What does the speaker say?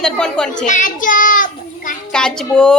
અંદર કોણ કોણ છે? કાચબો.